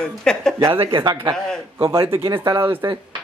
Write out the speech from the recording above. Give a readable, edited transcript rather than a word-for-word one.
Ya se quedó acá. Compadrito, ¿quién está al lado de usted?